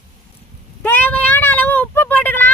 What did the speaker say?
தேவையான அளவு உப்பு போட்டுக்கலாம்.